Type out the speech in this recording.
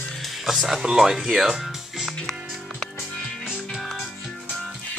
I've set up a light here.